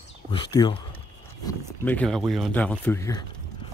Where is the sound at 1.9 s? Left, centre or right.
Centre.